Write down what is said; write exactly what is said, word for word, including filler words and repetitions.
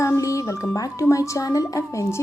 Family, welcome back to my channel F N G.